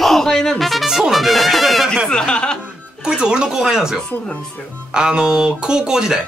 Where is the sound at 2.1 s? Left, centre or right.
Centre.